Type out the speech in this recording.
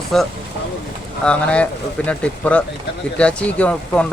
അങ്ങനെ പിന്നെ tipper, Hitachi ഇപ്പോൾ.